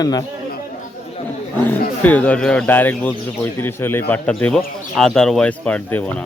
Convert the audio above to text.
না। প্রিয় দর্শক, ডাইরেক্ট বলতেছে 35 হলে এই পাটটা দেবো, আদারওয়াইজ পাট দেবো না।